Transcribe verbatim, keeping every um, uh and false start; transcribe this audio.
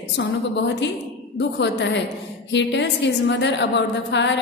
Sonu को बहुत ही दुख होता है। He tells his mother about the fire.